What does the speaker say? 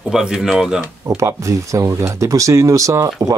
Ou pap viv nan ongan. Ou pap viv nan ongan. Depi w se inosan, ou pap.